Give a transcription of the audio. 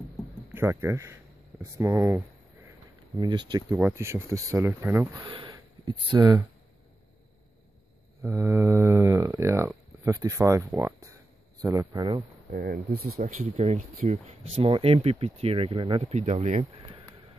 Tracker, a small, let me just check the wattage of the solar panel. It's a 55 watt solar panel, and this is actually going to small MPPT regulator, not a PWM.